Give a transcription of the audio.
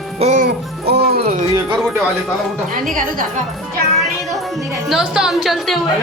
ओ ओ, ये करगुटे वाले, चला उठा. दोस्तों, हम चलते हुए.